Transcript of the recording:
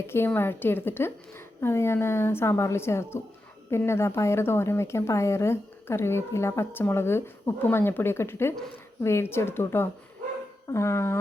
വഴറ്റിയെടുത്തിട്ട് അത് ഞാൻ സാമ്പാറിൽ ചേർത്തു. പിന്നെ അതാ പയർ തോരൻ വയ്ക്കാൻ പയർ, കറിവേപ്പില, പച്ചമുളക്, ഉപ്പ്, മഞ്ഞൾപ്പൊടിയൊക്കെ ഇട്ടിട്ട് വേവിച്ചെടുത്തു കേട്ടോ.